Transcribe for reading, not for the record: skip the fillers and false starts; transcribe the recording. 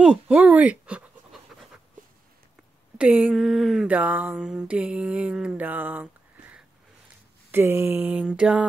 Oh, hurry! Ding dong, ding dong. Ding dong.